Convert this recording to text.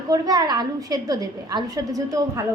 করবে আর আলু সেদ্ধ দেবে, আলু সেদ্ধ যেহেতু ও ভালো।